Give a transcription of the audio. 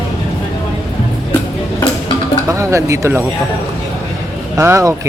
Baka hanggang dito lang to. Ah, okay.